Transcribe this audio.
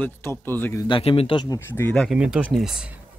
Топ тоза ки документош буд шудаги, документош нест.